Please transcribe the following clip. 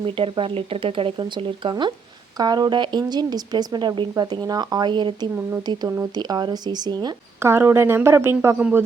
Metre per லிட்டருக்கு கிடைக்கும்னு சொல்லியிருக்காங்க. காரோட இன்ஜின் டிஸ்பிளேஸ்மெண்ட் அப்படின்னு பார்த்தீங்கன்னா 1396 சிசிங்க. காரோட நம்பர் அப்படின்னு பார்க்கும்போது.